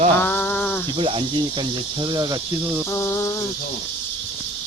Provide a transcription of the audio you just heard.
아. 집을 안 지니까 이제 철야가 취소. 아. 그래서.